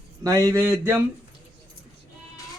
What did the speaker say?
నైవేద్యం.